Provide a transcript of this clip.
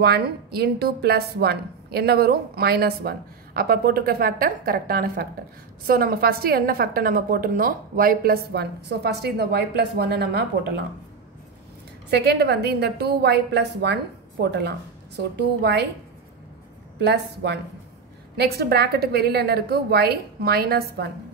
1 into plus 1 என்ன வரும்? Minus 1. அப்போ போட்டிருக்க ஃபேக்டர் கரெக்டான ஃபேக்டர். ஸோ நம்ம ஃபஸ்ட்டு என்ன ஃபேக்டர் நம்ம போட்டிருந்தோம்? Y plus 1. So first இந்த y plus 1 நம்ம போட்டலாம். செகண்ட் வந்து இந்த 2y plus 1 போட்டலாம். So 2y plus 1. Next ப்ராக்கெட்டுக்கு வெளியில் என்ன இருக்குது? Y minus 1.